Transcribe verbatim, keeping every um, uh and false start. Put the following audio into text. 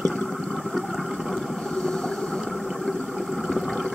(no speech)